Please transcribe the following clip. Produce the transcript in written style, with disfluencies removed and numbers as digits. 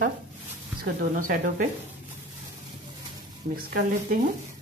अब इसको दोनों साइडों पे मिक्स कर लेते हैं।